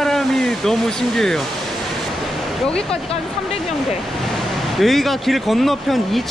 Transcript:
사람이 너무 신기해요. 여기까지가 한 300명 돼. 여기가 길 건너편.